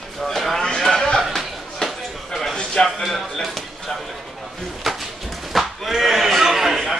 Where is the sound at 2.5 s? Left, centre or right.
Left.